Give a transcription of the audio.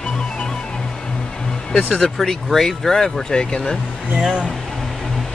This is a pretty grave drive we're taking, huh? Yeah.